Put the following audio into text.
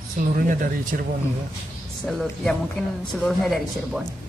Seluruhnya dari Cirebon ya? Ya mungkin seluruhnya dari Cirebon.